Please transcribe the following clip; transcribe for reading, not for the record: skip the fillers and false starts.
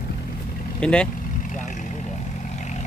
เป็นได อย่างดีเลยบ่